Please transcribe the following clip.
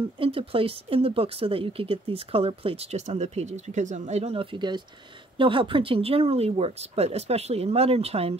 into place in the book so that you could get these color plates just on the pages, because I don't know if you guys know how printing generally works, but especially in modern times,